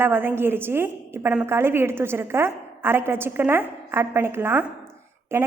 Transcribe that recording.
வதங்கிருச்சு. இப்போ நம்ம கழுவி எடுத்து வச்சுருக்க 1/2 கிலோ சிக்கனை ஆட் பண்ணிக்கலாம். எனக்கு.